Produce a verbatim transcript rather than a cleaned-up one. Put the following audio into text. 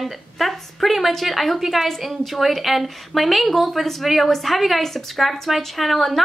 And that's pretty much it. I hope you guys enjoyed, and my main goal for this video was to have you guys subscribe to my channel, and not